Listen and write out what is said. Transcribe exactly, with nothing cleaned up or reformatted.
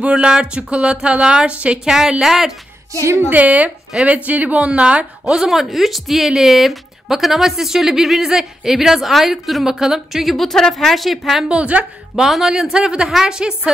Burlar, çikolatalar, şekerler. Şimdi evet jelibonlar. O zaman üç diyelim. Bakın ama siz şöyle birbirinize e, biraz ayrık durun bakalım. Çünkü bu taraf her şey pembe olacak. Banu Alya'nın tarafı da her şey sarı.